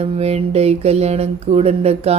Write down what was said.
വേണ്ട, ഈ കല്യാണം കൂടണ്ട.